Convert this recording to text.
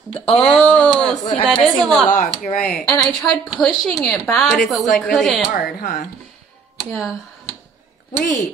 Oh, see, that is a lock. You're right. And I tried pushing it back, but we couldn't. Really hard, huh? Yeah. Wait.